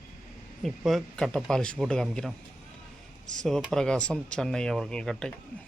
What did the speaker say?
இப்போ கட்டை பாலிஷ் போட்டு காமிக்கிறோம். சிவபிரகாசம் சென்னை அவர்கள் கட்டை.